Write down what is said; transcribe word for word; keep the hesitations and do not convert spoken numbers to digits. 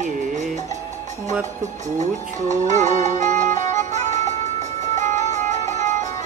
ये मत पूछो।